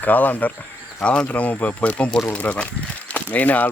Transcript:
Calendar நம்ம இப்போ எப்பவும் போட்டு கொடுக்குறது தான் மெயினாக.